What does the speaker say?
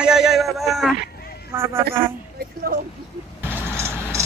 យាយយាយបាយបាយបាយបាយ។